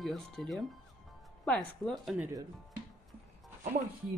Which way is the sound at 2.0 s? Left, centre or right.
Centre.